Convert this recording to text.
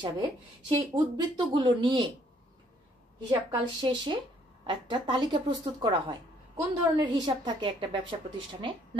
হিসাবে সেই উদ্বৃত্তগুলো নিয়ে হিসাবকাল শেষে একটা তালিকা প্রস্তুত করা হয়। কোন ধরনের হিসাব থাকে একটা ব্যবসা প্রতিষ্ঠানে?